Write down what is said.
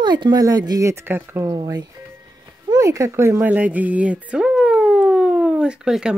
Вот молодец какой. Ой, какой молодец. О, сколько.